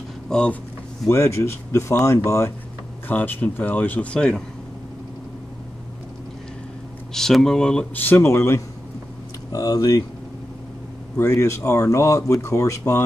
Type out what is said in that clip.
of wedges defined by constant values of theta. Similarly, the radius R naught would correspond